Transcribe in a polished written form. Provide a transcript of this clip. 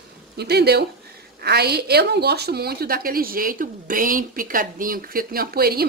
Entendeu? Aí eu não gosto muito daquele jeito bem picadinho, que fica que nem uma poeirinha.